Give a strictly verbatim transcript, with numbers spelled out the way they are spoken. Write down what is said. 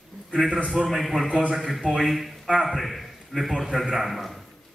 Che le trasforma in qualcosa che poi apre le porte al dramma.